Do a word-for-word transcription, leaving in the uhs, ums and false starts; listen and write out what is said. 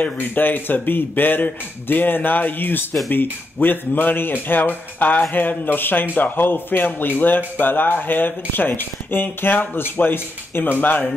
Every day to be better than I used to be. With money and power, I have no shame. The whole family left, but I haven't changed. In countless ways, in my mind.